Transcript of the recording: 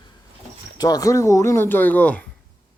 자, 그리고 우리는 이제 이거.